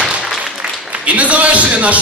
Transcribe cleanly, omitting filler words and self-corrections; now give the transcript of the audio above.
І на завершення нашого.